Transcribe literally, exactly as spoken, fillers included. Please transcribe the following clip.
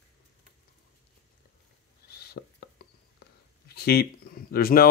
So keep, there's no